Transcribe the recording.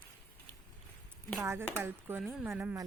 బాగా కలుపుకొని మనం.